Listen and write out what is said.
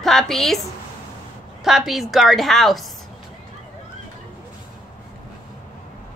Puppies. Puppies guard house.